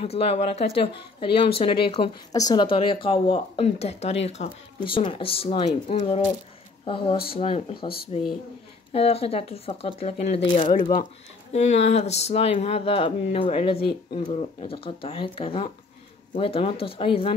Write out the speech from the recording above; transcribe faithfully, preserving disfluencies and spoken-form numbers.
الله وبركاته. اليوم سنريكم أسهل طريقة وأمتع طريقة لصنع السلايم. انظروا، ها هو السلايم الخاص بي. هذا قطعة فقط، لكن لدي علبة. هنا هذا السلايم هذا من النوع الذي انظروا يتقطع هكذا ويتمطط أيضا.